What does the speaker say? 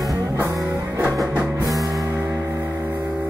(no speech)